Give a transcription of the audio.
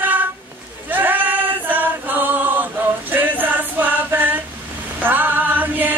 Czy za honor, czy za sławę, panie.